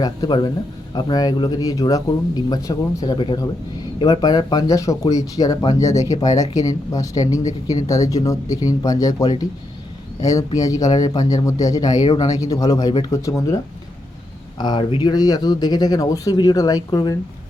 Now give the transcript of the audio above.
রাখতে পারবেন না। আপনারা এগুলোকে নিয়ে জোড়া করুন, ডিম বাচ্চা করুন, সেটা বেটার হবে। এবার পায়রার পাঞ্জার শখ করে দিচ্ছি। যারা পাঞ্জা দেখে পায়রা কেনেন বা স্ট্যান্ডিং দেখে কেনেন তাদের জন্য দেখে নিন পাঞ্জার কোয়ালিটি। একদম পেঁয়াজি কালারের পাঞ্জার মধ্যে আছে। না, এরও ডানা কিন্তু ভালো ভাইব্রেট করছে বন্ধুরা। আর ভিডিওটা যদি এতদূর দেখে থাকেন অবশ্যই ভিডিওটা লাইক করবেন।